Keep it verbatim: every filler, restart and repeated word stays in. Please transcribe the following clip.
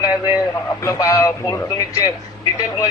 नाही ते आपलं बा- पोस्ट तुम्ही डिटेल.